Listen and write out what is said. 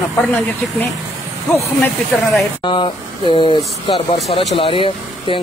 پڑھنا جے سکھنے، تو میں پتر نہ رہے۔ گھر بار سارا چلا رہے آ تے۔